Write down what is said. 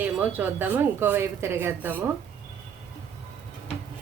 ఏమో చూద్దాము, ఇంకోవైపు తిరగేద్దాము.